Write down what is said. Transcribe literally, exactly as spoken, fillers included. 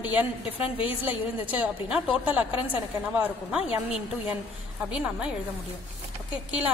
என் different வேஸில் இருந்துச்சு அப்படின்னா total occurrence எனக்கு என்னவா இருக்கும்னா M into n அப்படின்னு நம்ம எழுத முடியும். ஓகே, கீழே.